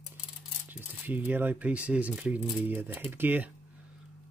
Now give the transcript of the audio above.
Just a few yellow pieces, including the headgear.